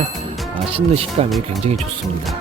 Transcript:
씹는 식감이 굉장히 좋습니다.